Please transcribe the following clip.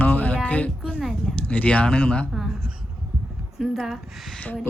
എനക്ക് ശരിയായിരിക്കുന്നല്ല. ശരിയാണ് എന്നാ. എന്താ?